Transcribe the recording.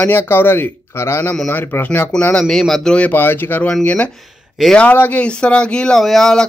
හානියක් කවුරු හරි කරා නම්, මොන හරි ප්‍රශ්නයක් වුණා නම් මේ මත්ද්‍රව්‍ය පාවිච්චිකරුවන් ගැන එයාලගේ ඉස්සරහා ගිහිල්ලා ඔයාලා.